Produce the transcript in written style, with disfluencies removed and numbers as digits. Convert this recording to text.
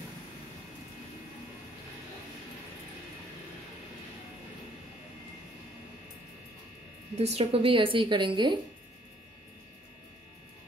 दूसरों को भी ऐसे ही करेंगे।